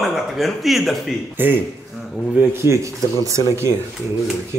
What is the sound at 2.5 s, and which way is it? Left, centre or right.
Speech, right.